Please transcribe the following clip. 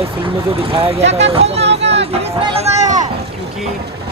Film में जो दिखाया गया था वो एकदम ओरिजिनली दिखाया था, क्योंकि।